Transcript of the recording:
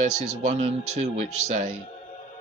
Verses 1 and 2, which say,